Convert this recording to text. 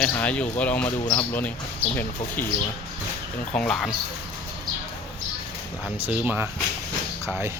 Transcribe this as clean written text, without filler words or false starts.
หาอยู่ก็ลองมาดูนะครับรถนี้ผมเห็นเขาขี่อยู่นะเป็นของหลาน หลานซื้อมา ขาย